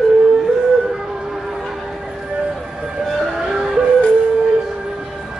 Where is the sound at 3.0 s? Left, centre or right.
Centre.